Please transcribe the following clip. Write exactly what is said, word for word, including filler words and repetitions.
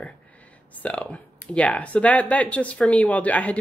So yeah, so that, that just for me, while do I had to